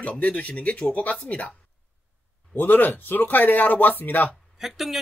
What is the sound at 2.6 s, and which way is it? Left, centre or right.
Speech, left.